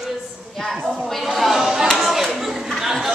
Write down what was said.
Yes. Way to go.